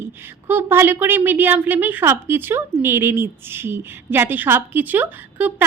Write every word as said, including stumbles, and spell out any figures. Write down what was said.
খুব ভালো করে মিডিয়াম ফ্লেমে সব কিছু নেড়ে নিচ্ছি, যাতে সব কিছু খুব।